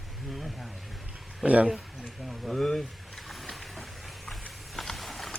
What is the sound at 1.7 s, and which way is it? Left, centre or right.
Vehicle, centre.